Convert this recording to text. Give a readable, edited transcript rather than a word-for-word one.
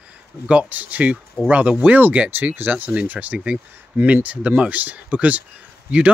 got to, or rather will get to, because that's an interesting thing, mint the most, because you don't.